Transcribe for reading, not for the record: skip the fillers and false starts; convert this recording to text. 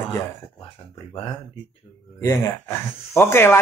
Aja. Kepuasan pribadi, cuy. Iya nggak? Oke.